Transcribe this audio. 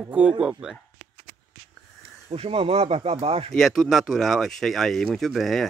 Coco, rapaz. Puxa mamão, rapaz, pra baixo. E é tudo natural, aí, muito bem.